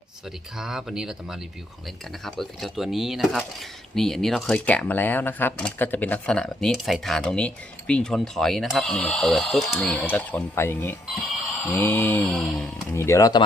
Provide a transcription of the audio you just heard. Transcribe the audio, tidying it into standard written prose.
สวัสดีครับวันนี้เราจะมารีวิวของเล่นกันนะครับ ก็คือเจ้าตัวนี้นะครับ นี่อันนี้เราเคยแกะมาแล้วนะครับ มันก็จะเป็นลักษณะแบบนี้ใส่ฐานตรงนี้วิ่งชนถอยนะครับนี่เปิดปุ๊บนี่มันจะชนไปอย่างนี้ นี่เดี๋ยวเราจะมา